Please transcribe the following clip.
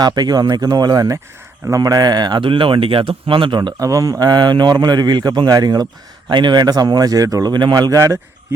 ആപ്പയ്ക്ക് വന്നേക്കുന്ന പോലെ തന്നെ നമ്മുടെ അതുലിന്റെ വണ്ടിക്കകത്തും വന്നിട്ടുണ്ട്. അപ്പം നോർമൽ ഒരു വീൽ കപ്പും കാര്യങ്ങളും അതിന് വേണ്ട സംഭവങ്ങളെ ചെയ്തിട്ടുള്ളൂ. പിന്നെ മൽഗാർഡ്